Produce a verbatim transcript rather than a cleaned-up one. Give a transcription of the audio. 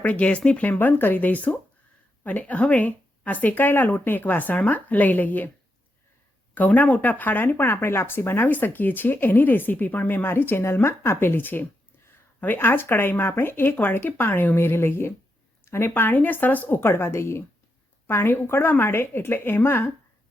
આપણે ગેસની ફ્લેમ બંધ કરી દઈશું અને હવે આ શેકાયેલા લોટને એક વાસણમાં લઈ લઈએ. ઘઉંના મોટા ફાડાની પણ આપણે લાપસી બનાવી શકીએ છીએ, એની રેસીપી પણ મેં મારી ચેનલમાં આપેલી છે. હવે આ જ કડાઈમાં આપણે એક વાડકી પાણી ઉમેરી લઈએ અને પાણીને સરસ ઉકળવા દઈએ. પાણી ઉકળવા માંડે એટલે એમાં